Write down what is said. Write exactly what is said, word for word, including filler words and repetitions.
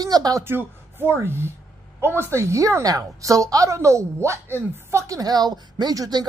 About you for almost a year now. So I don't know what in fucking hell made you think.